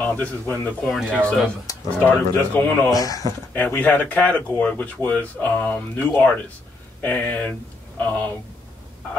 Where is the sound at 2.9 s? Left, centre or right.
Left.